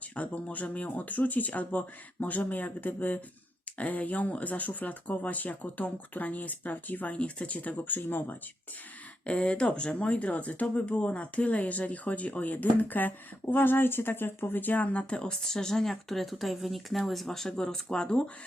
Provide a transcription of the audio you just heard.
Albo możemy ją odrzucić, albo możemy jak gdyby ją zaszufladkować jako tą, która nie jest prawdziwa i nie chcecie tego przyjmować. Dobrze, moi drodzy, to by było na tyle, jeżeli chodzi o jedynkę. Uważajcie, tak jak powiedziałam, na te ostrzeżenia, które tutaj wyniknęły z waszego rozkładu.